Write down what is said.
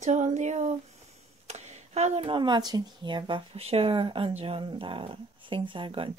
Told you. I don't know much in here, but for sure on June things are going.